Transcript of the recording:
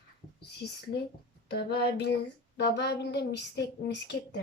Sisli, dababil, dababil de misket.